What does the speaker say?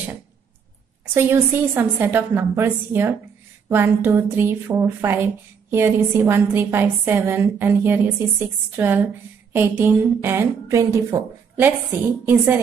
So you see some set of numbers here, 1, 2, 3, 4, 5. Here you see 1, 3, 5, 7, and here you see 6, 12, 18 and 24. Let's see, is there